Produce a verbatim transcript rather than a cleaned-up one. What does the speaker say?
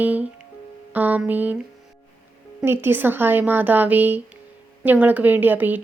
ആമീൻ. നിത്യസഹായ മാതാവേ, ഞങ്ങൾക്ക് വേണ്ടി അപേക്ഷിക്കണമേ.